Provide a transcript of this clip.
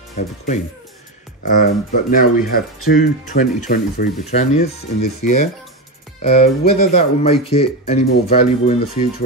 Had the Queen. But now we have two 2023 Britannias in this year. Whether that will make it any more valuable in the future